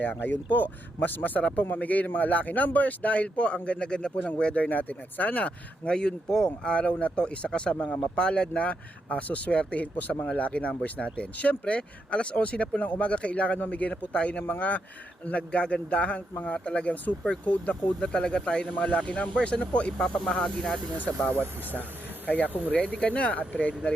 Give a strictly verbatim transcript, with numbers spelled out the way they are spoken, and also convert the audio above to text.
Kaya ngayon po, mas masarap po mamigay ng mga lucky numbers dahil po ang ganda-ganda po ng weather natin. At sana ngayon pong araw na to, isa ka sa mga mapalad na uh, suswertehin po sa mga lucky numbers natin. Siyempre, alas onse na po ng umaga, kailangan mamigay na po tayo ng mga naggagandahan, mga talagang super code na code na talaga tayo ng mga lucky numbers. Ano po, ipapamahagi natin yan sa bawat isa. Kaya kung ready ka na at ready na rin